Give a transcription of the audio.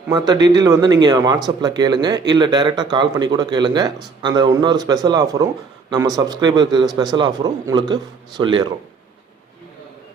மற்ற டீட்டெயில் வந்து நீங்கள் வாட்ஸ்அப்பில் கேளுங்க, இல்லை டைரெக்டாக கால் பண்ணி கூட கேளுங்க. அந்த இன்னொரு ஸ்பெஷல் ஆஃபரும் நம்ம சப்ஸ்கிரைபருக்கு ஸ்பெஷல் ஆஃபரும் உங்களுக்கு சொல்லிடுறோம்.